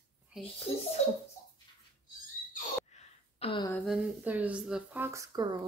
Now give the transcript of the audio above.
Hey, please don't. Then there's the fox girl.